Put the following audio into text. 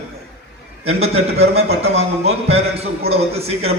88 பேருமே பட்டம் வாங்கும்போது பேரண்ட்ஸும் கூட வந்து சீக்கிரம்.